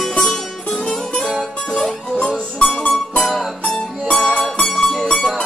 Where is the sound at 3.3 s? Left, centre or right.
Centre.